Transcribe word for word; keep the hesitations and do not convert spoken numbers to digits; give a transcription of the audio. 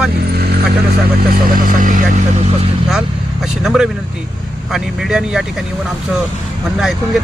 आठवले साहेबांच्या स्वागतासाठी या ठिकाणी उपस्थित राहाल अशी नम्र विनंती आणि मीडियाने या ठिकाणी येऊन आमचं म्हणणं ऐकून घेतलं.